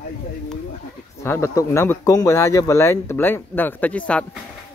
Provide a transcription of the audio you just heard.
សត្វបើទុកហ្នឹងវាគង់បើថាយើងប្រឡែងដឹងខ្ទេចសត្វ។